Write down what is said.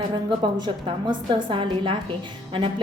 रंग पाहू शकता, मस्त असा आलेला आहे आणि आपल्या.